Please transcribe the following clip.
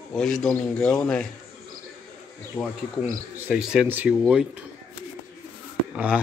Hoje domingão, né? Eu tô aqui com 608. Ah,